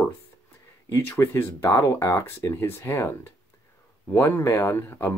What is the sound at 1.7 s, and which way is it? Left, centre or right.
Speech, left.